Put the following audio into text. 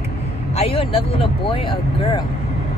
Are you another little boy or girl?